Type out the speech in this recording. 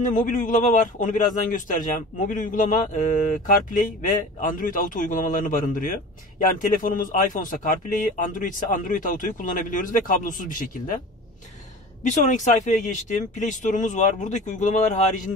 Mobil uygulama var. Onu birazdan göstereceğim. Mobil uygulama CarPlay ve Android Auto uygulamalarını barındırıyor. Yani telefonumuz iPhone ise CarPlay'i, Android ise Android Auto'yu kullanabiliyoruz ve kablosuz bir şekilde. Bir sonraki sayfaya geçtim. Play Store'umuz var. Buradaki uygulamalar haricinde